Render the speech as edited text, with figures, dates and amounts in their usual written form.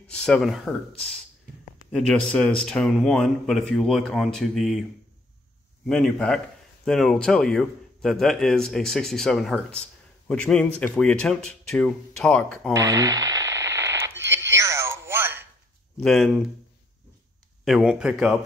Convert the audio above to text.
7 hertz. It just says tone 1, but if you look onto the MenuPak, then it will tell you that that is a 67 hertz, which means if we attempt to talk on 0, 1, then it won't pick up.